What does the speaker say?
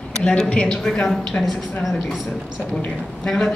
എല്ലാവരും തിയേറ്ററിൽ പോയി കാണും. 26-നാണ് റിലീസ്. സപ്പോർട്ട് ചെയ്യണം ഞങ്ങൾ.